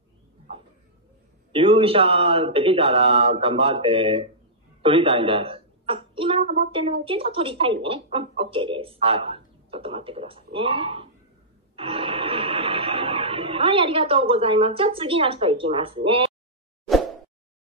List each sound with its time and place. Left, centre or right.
1.5 s a woman's voice: right
11.7 s gasp: right